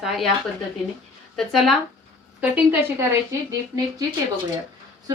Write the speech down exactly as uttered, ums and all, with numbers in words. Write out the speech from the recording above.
या पद्धतीने. तर चला, कटिंग कशी करायची डीप नेकची ते बघूयात.